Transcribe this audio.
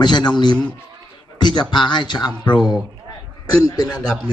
ไม่ใช่น้องนิ้ม ที่จะพาให้ชะอำโปร ขึ้นเป็นอันดับ